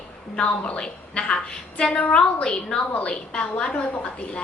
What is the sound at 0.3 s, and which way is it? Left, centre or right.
A woman's voice, left.